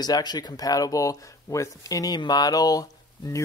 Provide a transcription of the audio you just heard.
Is actually compatible with any model new.